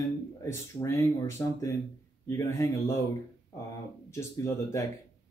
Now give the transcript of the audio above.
A string or something, you're gonna hang a load just below the deck.